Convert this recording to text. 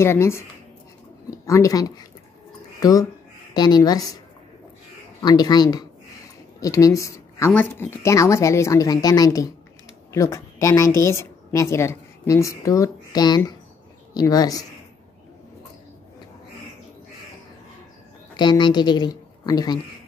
Error means undefined. 2 tan inverse undefined. It means how much tan, how much value is undefined? Tan 90. Look, tan 90 is math error, means 2 tan inverse tan 90 degree undefined.